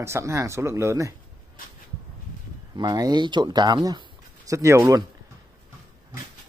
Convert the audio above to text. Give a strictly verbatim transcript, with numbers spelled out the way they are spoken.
Sẵn hàng số lượng lớn này. Máy trộn cám nhá, rất nhiều luôn.